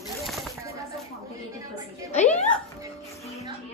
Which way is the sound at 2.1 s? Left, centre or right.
Centre.